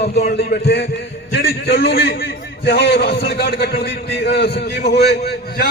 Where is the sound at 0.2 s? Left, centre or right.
Left.